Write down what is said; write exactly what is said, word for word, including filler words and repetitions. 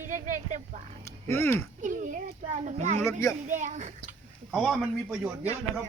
เด็กๆเต็มปาก อืม อืมรสเยี่ยม เขาว่ามันมีประโยชน์เยอะนะครับ